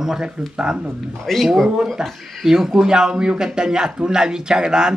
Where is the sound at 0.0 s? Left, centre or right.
Centre.